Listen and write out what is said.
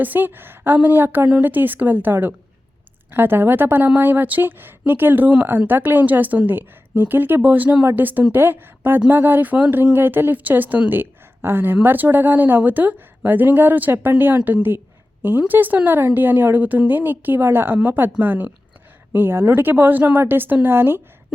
చేసి ఆమెని అక్కడి నుండి తీసుకువెళ్తాడు. ఆ తర్వాత పనమ్మాయి వచ్చి నిఖిల్ రూమ్ అంతా క్లీన్ చేస్తుంది. నిఖిల్కి భోజనం వడ్డిస్తుంటే పద్మగారి ఫోన్ రింగ్ అయితే లిఫ్ట్ చేస్తుంది. ఆ నెంబర్ చూడగానే నవ్వుతూ వదిన గారు చెప్పండి అంటుంది. ఏం చేస్తున్నారండి అని అడుగుతుంది నిక్కీ వాళ్ళ అమ్మ పద్మాని. మీ అల్లుడికి భోజనం వడ్డిస్తున్నా అని.